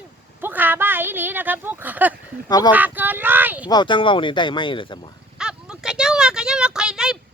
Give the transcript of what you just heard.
ผู้ขาบ้าอีหลีนะครับผู้ขา เอาเว้า ผู้ขาเกินร้อย เว้าจังเว้านี่ได้ไหมเลยสมอ อ่ะก็ยังว่าข่อยได้